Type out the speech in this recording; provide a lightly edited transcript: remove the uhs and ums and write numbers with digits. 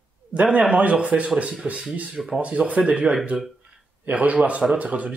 Dernièrement, ils ont refait sur les cycles 6, je pense, ils ont refait des lieux avec 2. Et rejouer Asfaloth est redevenu